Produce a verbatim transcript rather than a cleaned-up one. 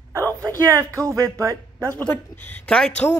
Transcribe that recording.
I don't think he has COVID, but that's what the guy told